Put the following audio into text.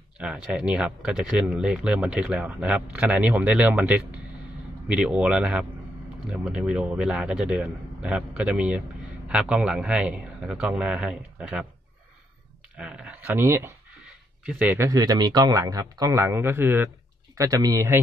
ใช่นี่ครับ ก็จะขึ้นเลขเริ่มบันทึกแล้วนะครับ ขณะนี้ผมได้เริ่มบันทึก วิดีโอแล้วนะครับ เริ่มบันทึกวิดีโอเวลาก็จะเดินนะครับ ก็จะมีภาพกล้องหลังให้ แล้วก็กล้องหน้าให้นะครับ คราวนี้ พิเศษก็คือจะมีกล้องหลังครับ กล้องหลังก็คือก็จะมีให้